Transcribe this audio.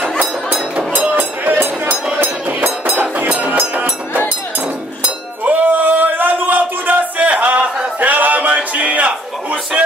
Foi lá no alto da serra que ela mantinha o seu.